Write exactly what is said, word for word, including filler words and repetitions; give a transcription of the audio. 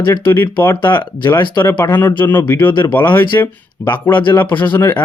Budget তৈরির পর তা জেলা স্তরে পাঠানোর জন্য বিডিওদের বলা হয়েছে। বাঁকুড়া জেলা প্রশাসনের।